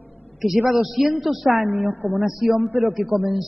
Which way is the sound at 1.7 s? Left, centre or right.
Right.